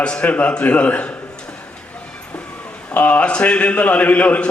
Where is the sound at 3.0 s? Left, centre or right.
Left.